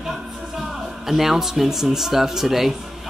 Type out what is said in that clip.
Announcements and stuff today.